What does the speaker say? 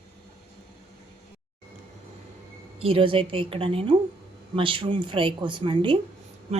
ఈరోజైతే ఇక్కడ నేను మష్రూమ్ ఫ్రై కోసం అండి.